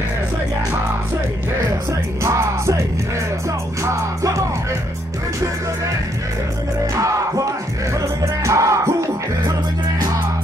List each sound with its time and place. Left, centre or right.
2.2 s music: right
3.8 s music: right
7.0 s music: right